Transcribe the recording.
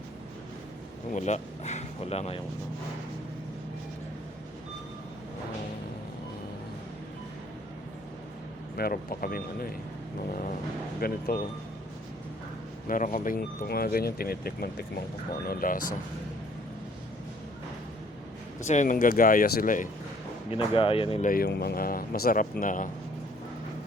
Wala. Wala nga yung ano. Meron pa kaming ano eh, mga ganito oh. Meron kaming mga ganyan, tinitikman-tikman ko kung ano lasa. Kasi nanggagaya sila eh. Ginagaya nila yung mga masarap na.